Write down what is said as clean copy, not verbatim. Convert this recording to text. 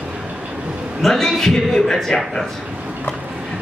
नलेखिएको एउटा च्याप्टर छ।